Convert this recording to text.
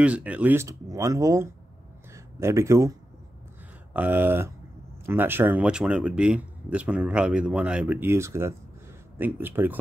Use at least one hole. That'd be cool. I'm not sure on which one it would be. This one would probably be the one I would use because I think it was pretty close.